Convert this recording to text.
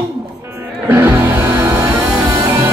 (no speech)